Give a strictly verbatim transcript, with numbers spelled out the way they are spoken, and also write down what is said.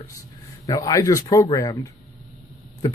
Now, I just programmed the